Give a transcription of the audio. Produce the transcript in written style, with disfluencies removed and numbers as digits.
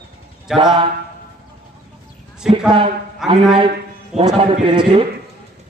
যারা শিক্ষার আঙিনায় পৌঁছাতে পেরেছে।